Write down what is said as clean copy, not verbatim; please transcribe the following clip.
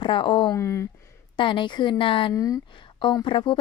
พระองค์ แต่ในคืนนั้น องค์พระผู้